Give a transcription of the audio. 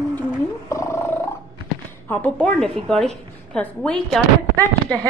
Hop aboard, everybody, because we got an adventure to